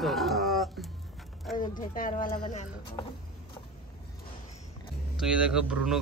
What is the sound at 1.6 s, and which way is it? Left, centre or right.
Speech, left.